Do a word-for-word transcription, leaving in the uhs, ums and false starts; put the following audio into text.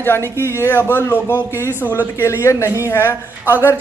यानी कि ये अब लोगों की सहूलत के लिए नहीं है। अगर।